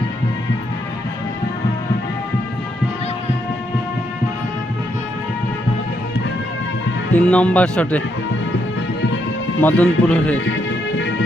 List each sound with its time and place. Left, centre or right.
7.1 s speech: centre
9.6 s speech: centre
10.4 s music: left